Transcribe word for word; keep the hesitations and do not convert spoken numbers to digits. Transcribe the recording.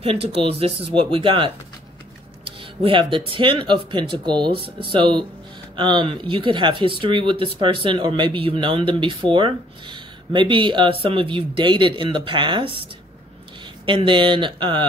Pentacles, this is what we got. We have the Ten of Pentacles. So um, you could have history with this person, or maybe you've known them before. Maybe uh, some of you dated in the past. And then uh,